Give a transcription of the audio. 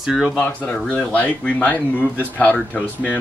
Cereal box that I really like. We might move this Powdered Toast Man.